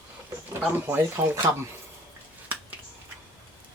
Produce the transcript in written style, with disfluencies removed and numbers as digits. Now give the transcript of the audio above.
ตำหอยทองคำ